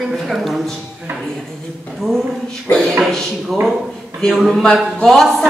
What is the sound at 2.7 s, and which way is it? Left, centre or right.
Speech, left.